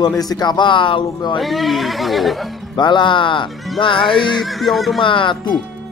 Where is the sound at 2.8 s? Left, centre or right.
Left.